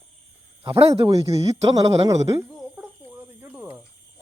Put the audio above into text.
അവിടെ എടുത്ത് പോയി നിൽക്കുന്നത് ഈ ഇത്ര നല്ല സ്ഥലം കിടന്നിട്ട്.